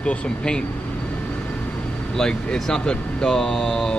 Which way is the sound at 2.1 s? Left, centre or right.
Centre.